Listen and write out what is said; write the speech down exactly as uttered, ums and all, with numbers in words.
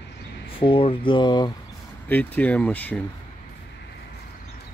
for the A T M machine.